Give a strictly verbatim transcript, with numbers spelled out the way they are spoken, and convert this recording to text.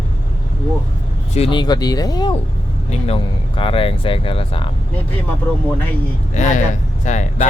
โอ้ ชื่อนี้ก็ดีแล้ว นิ่งนงขาแรงแซงแถวละสาม นี่พี่มาโปรโมทให้อีก เอ น่าจะ อใช่ได้